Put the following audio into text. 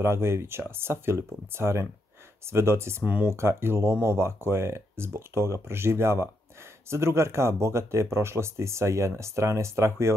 Dragojevića sa Filipom carem. Svedoci smo muka i lomova koje zbog toga proživljava. Zadrugarka bogate prošlosti sa jedne strane strahuje.